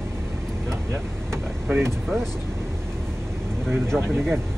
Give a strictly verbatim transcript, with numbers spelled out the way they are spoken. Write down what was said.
Yeah, yeah. Put it into first. Do the drop in again.